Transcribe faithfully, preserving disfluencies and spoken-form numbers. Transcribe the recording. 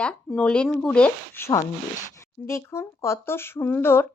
নলেন গুড়ের সন্দেশ। দেখুন কত সুন্দর।